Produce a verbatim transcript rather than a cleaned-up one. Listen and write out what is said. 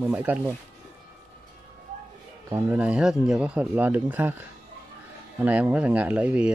Mười mấy cân luôn. Còn bên này rất nhiều các loa đứng khác. Con này em rất là ngại lấy vì.